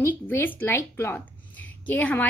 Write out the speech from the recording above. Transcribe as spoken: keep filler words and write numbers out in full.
Waste like cloth, कि हमारे।